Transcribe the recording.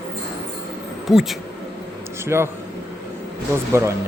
Путь. Шлях до збирання.